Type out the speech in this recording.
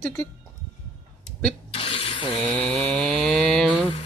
ตึ๊ก ปิ๊บ